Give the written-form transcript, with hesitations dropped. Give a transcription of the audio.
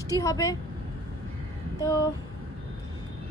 বৃষ্টি হবে তো।